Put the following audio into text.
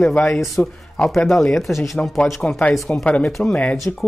Levar isso ao pé da letra, a gente não pode contar isso como parâmetro médico.